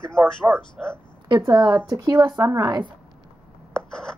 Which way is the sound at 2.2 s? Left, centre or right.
Right.